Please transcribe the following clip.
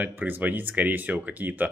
Производить, скорее всего, какие-то